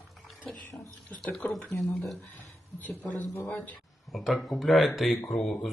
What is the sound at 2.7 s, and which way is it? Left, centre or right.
Speech, left.